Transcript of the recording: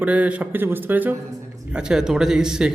করে সব কিছু বুঝতে পেরেছো? আচ্ছা, তোমরা যে এসছে।